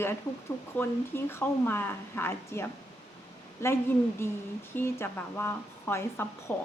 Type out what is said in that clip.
ทุกๆคนที่เข้ามาหาเจี๊ยบ และยินดีที่จะแบบว่าคอย support.